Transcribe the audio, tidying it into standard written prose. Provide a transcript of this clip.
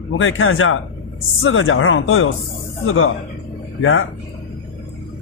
我们可以看一下，四个角上都有四个圆。